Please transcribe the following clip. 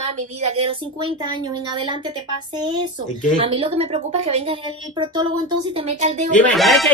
Mi vida, que de los 50 años en adelante te pase eso. ¿Y qué? A mí lo que me preocupa es que venga el proctólogo entonces y te meta el dedo. Dime,